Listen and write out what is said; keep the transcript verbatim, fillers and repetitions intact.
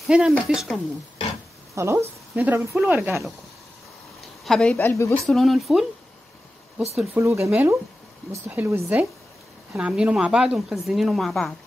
هنا مفيش كمون. خلاص نضرب الفول وارجع لكم. حبايب قلبي بصوا لون الفول، بصوا الفول وجماله، بصوا حلو إزاي. إحنا عاملينه مع بعض ومخزنينه مع بعض.